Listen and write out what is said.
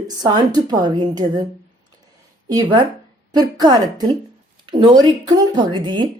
சான்று பகர்கின்றது. இவர் பிற்காலத்தில் நோரிக்கும் பகுதியில்